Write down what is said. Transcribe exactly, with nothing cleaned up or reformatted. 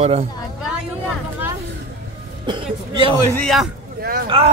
Ahora. Acá hay un poco más. Viejo, sí, ya.